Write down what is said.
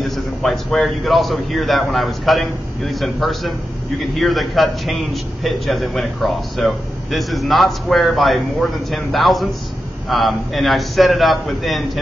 This isn't quite square. You could also hear that when I was cutting, at least in person. You could hear the cut change pitch as it went across. So this is not square by more than 10 thousandths, and I set it up within 10.